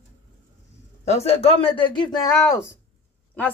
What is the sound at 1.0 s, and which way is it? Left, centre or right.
A man's voice, left.